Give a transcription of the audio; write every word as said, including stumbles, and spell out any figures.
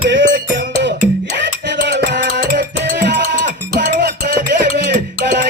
ಬೇಕೆಂದು ಎತ್ತಿದಳಾರತಿಯ ಪರ್ವತ ದೇವಿ.